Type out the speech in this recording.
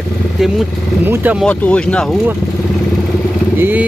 Tem muita moto hoje na rua. E